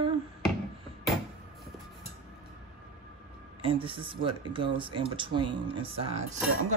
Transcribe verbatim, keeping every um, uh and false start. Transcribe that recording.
And this is what goes in between inside. So I'm gonna